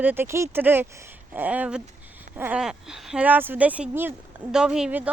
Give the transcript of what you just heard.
Буде такий раз в 10 днів довгий відео.